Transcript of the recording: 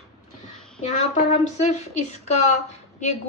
यहाँ पर हम सिर्फ इसका ये।